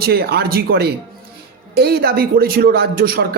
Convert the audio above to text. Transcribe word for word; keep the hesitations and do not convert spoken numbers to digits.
আরজি করে, এই দাবি করেছিল রাজ্য সরকার।